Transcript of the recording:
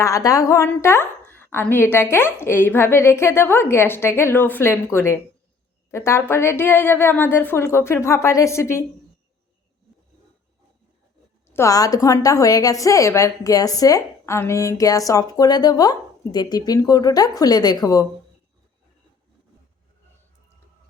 আধা ঘন্টা আমি এটাকে এইভাবে রেখে দেবো গ্যাসটাকে লো ফ্লেম করে। তো তারপর রেডি হয়ে যাবে আমাদের ফুলকপির ভাপা রেসিপি। তো আধ ঘন্টা হয়ে গেছে, এবার গ্যাসে আমি গ্যাস অফ করে দেব, দিয়ে টিফিন কৌটোটা খুলে দেখব।